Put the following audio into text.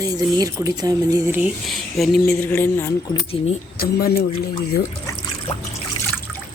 ಇದು ನೀರು ಕುಡಿತಾ ಬಂದಿದ್ದೀರಿ. ಇವಾಗ ನಿಮ್ಮ ಎದುರುಗಡೆ ನಾನು ಕುಡಿತೀನಿ. ತುಂಬಾ ಒಳ್ಳೆಯದಿದು.